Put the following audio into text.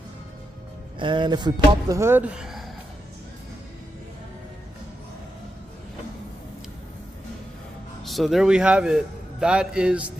And if we pop the hood, so there we have it. That is